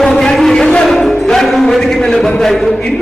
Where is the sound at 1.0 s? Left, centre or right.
Centre.